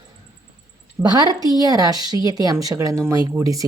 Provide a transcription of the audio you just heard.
ಭಾರತೀಯ ರಾಷ್ಟ್ರೀಯತೆ ಅಂಶಗಳನ್ನು ಮೈಗೂಡಿಸಿ.